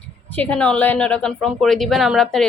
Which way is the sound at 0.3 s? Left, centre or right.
Centre.